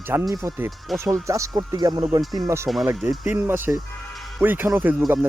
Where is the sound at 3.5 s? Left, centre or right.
Right.